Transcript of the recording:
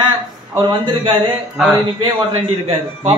அவர் வந்திருக்காரு. அவர் இன்னைக்கு பேய் ஓட்ட வேண்டி இருக்காரு.